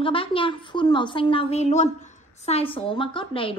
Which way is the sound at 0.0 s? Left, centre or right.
Centre.